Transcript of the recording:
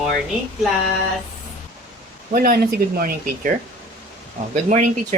Morning, class! Wala na si Good Morning, Teacher. Oh, good morning, teacher.